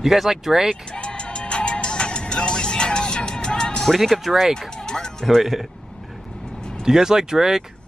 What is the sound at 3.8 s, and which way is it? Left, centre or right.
Speech, centre.